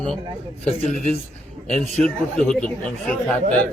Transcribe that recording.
Facilities ensure করতে হতো মানুষের থাকা।